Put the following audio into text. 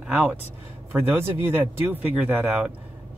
Out. For those of you that do figure that out,